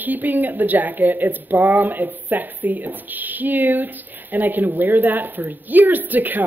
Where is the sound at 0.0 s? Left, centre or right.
Right.